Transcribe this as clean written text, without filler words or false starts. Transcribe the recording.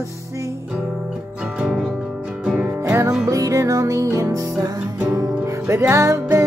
See. And I'm bleeding on the inside, but I've been.